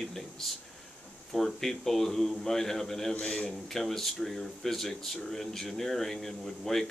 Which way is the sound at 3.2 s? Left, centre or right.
Centre.